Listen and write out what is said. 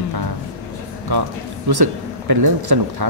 ก็รู้สึกเป็นเรื่องสนุกท้า